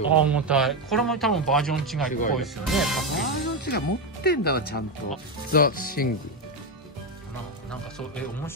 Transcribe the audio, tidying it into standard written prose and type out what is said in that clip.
あ、重たい。これも多分バージョン違いっぽいですよね。バージョン違い持ってんだな、ちゃんと。ザ・シング。なんかそう、面白い。